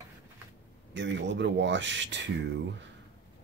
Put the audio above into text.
Giving a little bit of wash to.